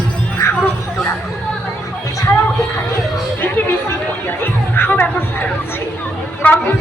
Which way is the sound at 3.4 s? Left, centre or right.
Left.